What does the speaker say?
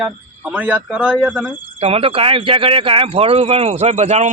અમને યાદ કરો યાર તમે. તમે તો કાયમ વિચાર કરીએ, કાયમ ફરવું, પણ બજારમાં.